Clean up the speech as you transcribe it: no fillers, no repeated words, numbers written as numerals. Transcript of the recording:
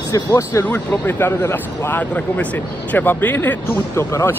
Se fosse lui il proprietario della squadra, come se, cioè va bene tutto, però.